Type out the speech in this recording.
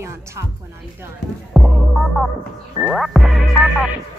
On top when I'm done.